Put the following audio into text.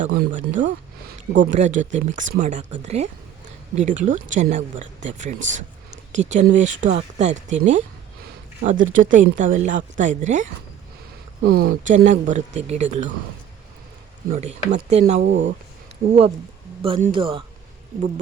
ತಗೊಂಡು ಬಂದು ಗೊಬ್ಬರ ಜೊತೆ ಮಿಕ್ಸ್ ಮಾಡಾಕಿದ್ರೆ ಗಿಡಗಳು ಚೆನ್ನಾಗಿ ಬರುತ್ತೆ friends. Kitchen waste ಹಾಕ್ತಾಯಿರ್ತೀನಿ, ಅದ್ರ ಜೊತೆ ಇಂಥವೆಲ್ಲ ಹಾಕ್ತಾಯಿದ್ರೆ ಚೆನ್ನಾಗಿ ಬರುತ್ತೆ ಗಿಡಗಳು ನೋಡಿ. ಮತ್ತು ನಾವು ಹೂವು ಬಂದು.